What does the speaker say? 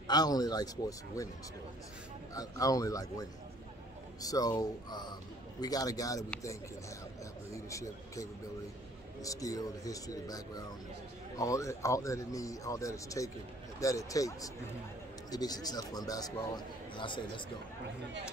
I only like sports, winning sports. I only like winning. So we got a guy that we think can have the leadership capability, the skill, the history, the background, all that it needs, all that it's taken, that it takes to be successful in basketball. And I say, let's go.